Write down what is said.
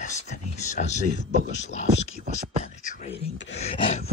Destinies, as if Bogoslavsky was penetrating every.